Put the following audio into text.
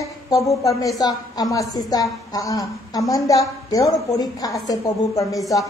প্ৰভু পৰমেশ্বৰ। আমাৰ sister Amanda, তেওঁৰ পৰীক্ষা আছে প্ৰভু পৰমেশ্বৰ।